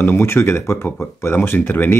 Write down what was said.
Mucho y que después podamos intervenir.